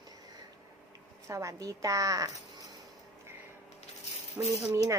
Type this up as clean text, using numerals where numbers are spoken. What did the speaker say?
สวัสดีจ้า มื้อนี้เฮามีหน้า